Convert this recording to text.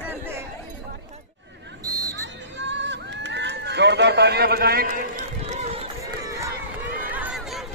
जोरदार तालियां बजाएं।